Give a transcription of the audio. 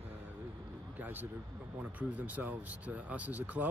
Guys that want to prove themselves to us as a club.